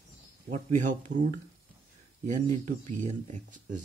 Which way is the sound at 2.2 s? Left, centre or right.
Right.